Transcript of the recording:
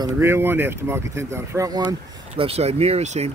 On the rear one, aftermarket tint on the front one. Left side mirror, same.